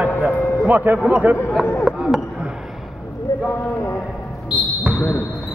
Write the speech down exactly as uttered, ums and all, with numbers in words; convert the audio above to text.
Yeah. Come on, Kev. Come on, Kev.